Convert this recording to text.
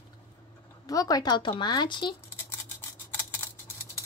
Vou cortar o tomate.